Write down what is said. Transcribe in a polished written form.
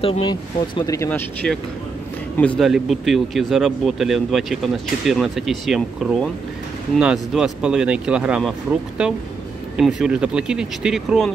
Мы, вот смотрите наш чек. Мы сдали бутылки, заработали, два чека у нас 14,7 крон. У нас 2,5 килограмма фруктов. И мы всего лишь доплатили 4 кроны.